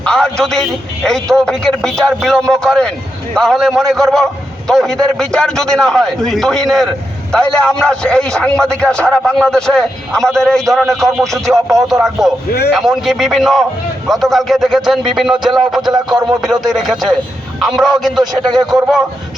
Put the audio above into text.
আর যদি এই তৌফিকের বিচার বিলম্ব করেন, তাহলে মনে করব তৌহিদের বিচার যদি না হয় তুহিনের, তাইলে আমরা এই সাংবাদিকরা সারা বাংলাদেশে আমাদের এই ধরনের কর্মসূচি অব্যাহত রাখবো। এমনকি বিভিন্ন গতকালকে দেখেছেন বিভিন্ন জেলা উপজেলা কর্মবিরতি রেখেছে, আমরাও কিন্তু সেটাকে করব।